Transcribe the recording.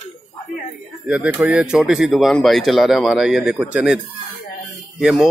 ये देखो, ये छोटी सी दुकान भाई चला रहा है हमारा। ये देखो चने, ये।